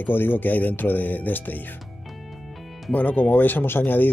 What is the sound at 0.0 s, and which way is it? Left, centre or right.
Speech, left.